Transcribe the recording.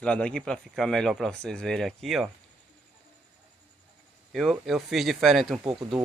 Lado aqui para ficar melhor para vocês verem aqui, ó. Eu fiz diferente um pouco do